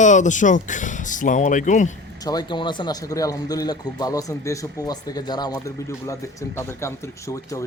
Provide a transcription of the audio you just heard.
দর্শক, আসসালামু আলাইকুম। সবাই কেমন আছেন? আশা করি আলহামদুলিল্লাহ খুব ভালো আছেন। দেশ ও প্রবাস থেকে যারা আমাদের ভিডিওগুলো দেখছেন তাদেরকে আন্তরিক শুভেচ্ছা।